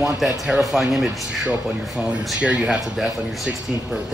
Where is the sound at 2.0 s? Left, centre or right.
Centre.